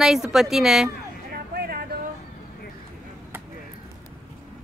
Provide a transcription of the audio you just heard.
Anaïs, după tine. Înapoi, Radu.